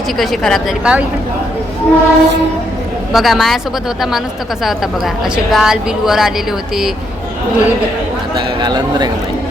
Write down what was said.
कशी खराब झाली पाहा इकडे. बघा, माझ्यासोबत होता माणूस तर कसा होता बघा, असे गाल बिल वर आलेले होते. आता का गालंदर आहे का माहिती?